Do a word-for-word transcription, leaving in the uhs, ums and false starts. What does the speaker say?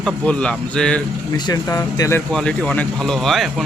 বললাম যে মেশিনটা তেলের কোয়ালিটি অনেক ভালো হয়। এখন।